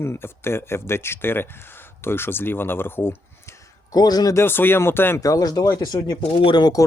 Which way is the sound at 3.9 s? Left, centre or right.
Left.